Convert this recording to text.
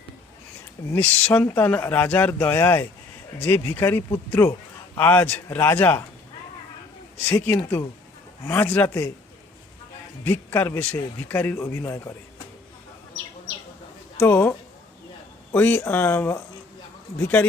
নিঃসন্তান রাজার দয়ায় যে ভিখারি পুত্র আজ রাজা, সে কিন্তু মাঝরাতে ভিক্ষার বেশে ভিখারির অভিনয় করে। তো ওই ভিখারি।